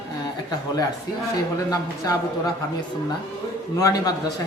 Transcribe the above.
একটা হলে আসছি। সেই হলের নাম হচ্ছে আবু তোরা হামিয়া সুন্নাহ নুরানি মাদ্রাসা।